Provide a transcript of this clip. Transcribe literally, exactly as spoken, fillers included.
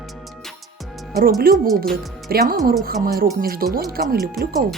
Роблю бублик. Прямими рухами рук між долоньками ліплю.